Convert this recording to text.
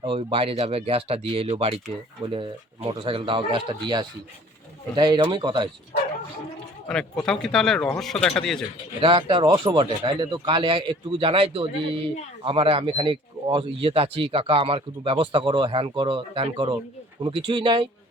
ওই বাইরে যাবে, গ্যাসটা দিয়ে এলো বাড়িতে, বলে মোটর সাইকেল দাও, গ্যাসটা দিয়ে আসি। এটা এরকমই কথা হয়েছে। মানে কোথাও কি তাহলে রহস্য দেখা দিয়েছে? এটা একটা রহস্য বটে। তাইলে তো কাল একটুকু জানাই তো যে আমি খানিক ইয়েতে আছি কাকা, আমার একটু ব্যবস্থা করো, হ্যান করো ত্যান করো, কোনো কিছুই নাই।